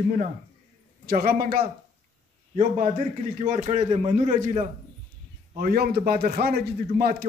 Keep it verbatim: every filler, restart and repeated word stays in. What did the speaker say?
ټیمونه چې هغه موږ یو بادر کلي کې ورکړی دی منور حاجي له، او یو هم د بادر خان حاجي د جومات کې.